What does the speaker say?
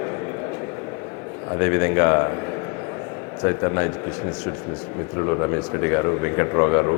అదేవిధంగా Chaitanya education institute మిత్రులు రమేష్ రెడ్డి గారు, వెంకట్రావు గారు,